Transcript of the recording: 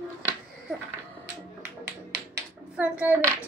Sen kaybettin.